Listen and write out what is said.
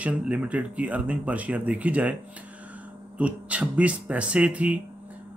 Limited की earning per share देखी जाए तो 26 पैसे थी।